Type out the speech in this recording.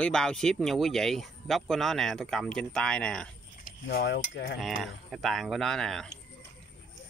Bao ship nha quý vị. Gốc của nó nè, tôi cầm trên tay nè. Rồi ok. Nè, cái tàn của nó nè.